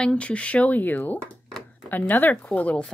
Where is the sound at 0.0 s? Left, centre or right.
Centre.